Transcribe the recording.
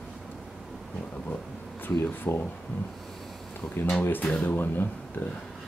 What, about 3 or 4. Okay, now where's the other one? The